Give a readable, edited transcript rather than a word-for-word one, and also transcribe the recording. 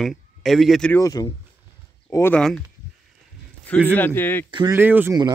Evi getiriyorsun. Oradan üzüm Külledik. Külleyiyorsun buna.